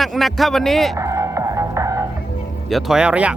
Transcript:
หนักๆครับวันนี้ เดี๋ยวถอยระยะ